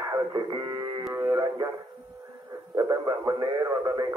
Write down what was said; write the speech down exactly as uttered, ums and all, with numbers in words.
Rezeki lancar. Kata Mbah Menir wonten ing.